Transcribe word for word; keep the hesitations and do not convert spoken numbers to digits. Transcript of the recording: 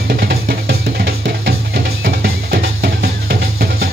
(no speech)